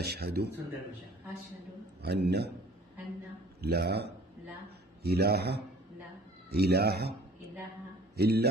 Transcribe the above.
Ashhadu Sundar mo siya. Ashhadu anna anna la la ilaha ilaha ilaha. Illa.